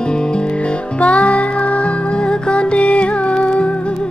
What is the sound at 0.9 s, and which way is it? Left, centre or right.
Music, left.